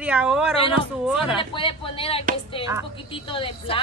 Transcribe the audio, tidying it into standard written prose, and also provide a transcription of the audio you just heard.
Media hora, una su hora. Solo le puede poner un poquitito de plátano.